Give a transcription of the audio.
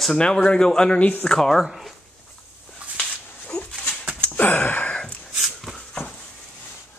So now we're going to go underneath the car.